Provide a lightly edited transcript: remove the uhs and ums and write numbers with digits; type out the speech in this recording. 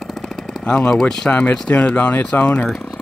I don't know which time it's doing it on its own or